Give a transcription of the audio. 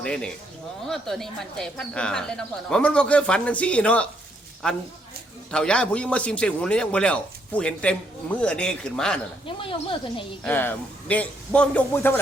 เด้นี่ อ๋อตัวนี้มันใจพันคุณพันเลยเนาะพ่อเนาะ มันบ่เคยฝันจังซี่เนาะอันเฒ่ายายผู้หญิงมาซิมใส่หูนี่ยังบ่แล้ว ผู้เห็นเต็มมือเด้ขึ้นมานั่นน่ะ ยังไม่ยกมือขึ้นให้อีก เออเด้บ่ยกมือธรรมดา